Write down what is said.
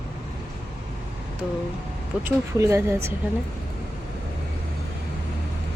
তো প্রচুর ফুল গাছ আছে এখানে।